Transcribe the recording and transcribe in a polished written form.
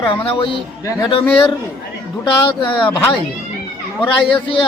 মানে ওই ম্যাডামের দুটা ভাই, ওরা এসে।